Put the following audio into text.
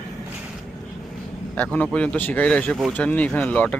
এখনও পর্যন্ত শিকারীরা এসে পৌঁছাননি। এখানে লটারি।